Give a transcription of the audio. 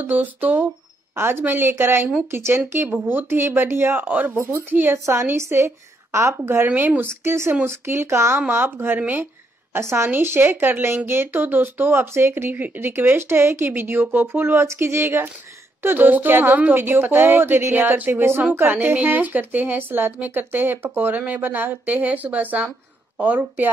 दोस्तों आज मैं लेकर आई हूँ किचन की बहुत ही बढ़िया और बहुत ही आसानी से आप घर में मुश्किल से मुश्किल काम आप घर में आसानी से कर लेंगे। तो दोस्तों आपसे एक रिक्वेस्ट है कि वीडियो को फुल वॉच कीजिएगा। तो दोस्तों हम वीडियो को देरी न करते हुए शुरू करते हैं। यूज करते हैं, सलाद में करते हैं, पकौड़े में बनाते हैं सुबह शाम। और प्याज।